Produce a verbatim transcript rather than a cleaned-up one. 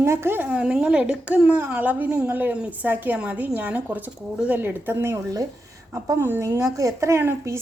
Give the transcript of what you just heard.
നിങ്ങൾക്ക് നിങ്ങൾ എടുക്കുന്ന അളവിന് നിങ്ങൾ മിക്സാക്കിയാൽ മതി. ഞാൻ കുറച്ച് കൂടുതൽ എടുത്തെന്നേ ഉള്ളൂ. അപ്പം നിങ്ങൾക്ക് എത്രയാണ് പീസ്.